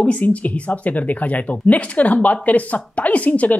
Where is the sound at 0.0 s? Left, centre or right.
Left.